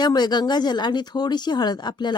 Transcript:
त्यामुळे गंगाजल आणि थोडीशी हळद आपल्याला.